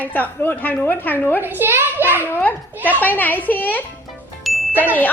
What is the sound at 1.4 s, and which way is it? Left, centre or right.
Speech, right.